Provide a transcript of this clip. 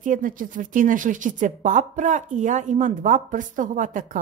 1/4 žličice papra i ja imam dva prstohvata.